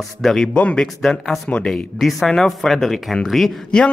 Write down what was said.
Dari Bombyx dan Asmodee, desainer Frederick Henry yang